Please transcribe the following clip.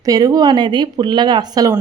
పెరుగు అనేది పుల్లగా అస్సలు.